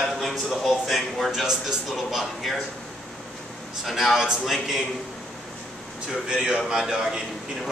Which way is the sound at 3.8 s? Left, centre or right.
Centre.